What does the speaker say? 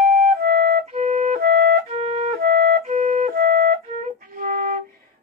(no speech)